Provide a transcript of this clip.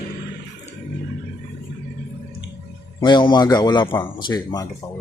Ngayong umaga, wala pa kasi umaga pa. Wala.